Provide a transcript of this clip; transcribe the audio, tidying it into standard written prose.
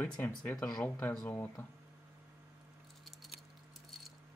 Покрытием цвета желтое золото.